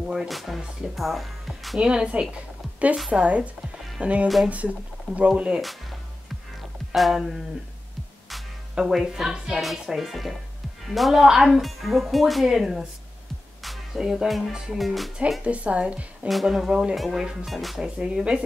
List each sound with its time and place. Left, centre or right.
0.3 s a woman's voice: centre
1.8 s speech: centre
2.3 s a sound: right
3.1 s speech: right
5.6 s a woman's voice: centre
8.7 s a woman's voice: centre
13.7 s music: centre
14.8 s a woman's voice: centre
15.4 s speech: right
16.9 s a woman's voice: centre